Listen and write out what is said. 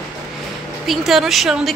Pintando o chão de